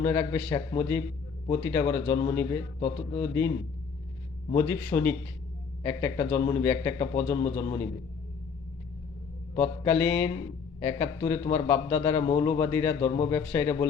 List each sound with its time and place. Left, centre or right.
0.0 s a man's voice: centre
4.5 s a man's voice: centre
9.6 s a man's voice: centre